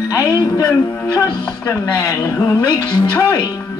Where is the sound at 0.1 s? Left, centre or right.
Left.